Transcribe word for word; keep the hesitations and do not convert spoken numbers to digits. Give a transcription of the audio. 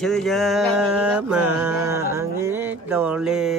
Chư ma ngi do le.